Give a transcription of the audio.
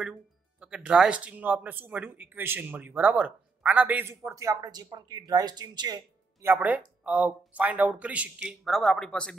મળ્યું? તો કે ડ્રાય સ્ટીમનું આપણે શું મળ્યું? ઇક્વેશન મળ્યું, બરાબર? આના બેઝ ઉપરથી આપણે જે પણ કંઈ ડ્રાય સ્ટીમ છે એ આપણે ફાઇન્ડ આઉટ કરી શકીએ, બરાબર? આપણી પાસે.